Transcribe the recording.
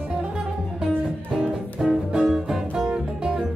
(no speech)